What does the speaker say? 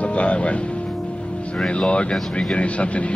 Up the highway. Is there any law against me getting something?